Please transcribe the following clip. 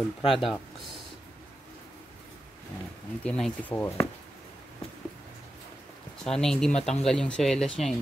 Products. Ayan, 1994. Sana hindi matanggal yung swelas niya.